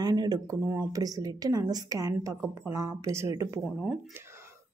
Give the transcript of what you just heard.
எடுக்கணும் அப்படி சொல்லிட்டு நாங்கள் ஸ்கேன் பார்க்க போகலாம் அப்படி சொல்லிட்டு போனோம்.